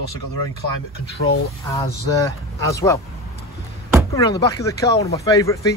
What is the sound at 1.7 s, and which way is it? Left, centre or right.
A man's voice, centre.